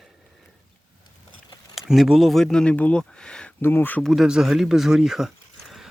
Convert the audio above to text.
Не було видно, не було. Думав, що буде взагалі без горіха.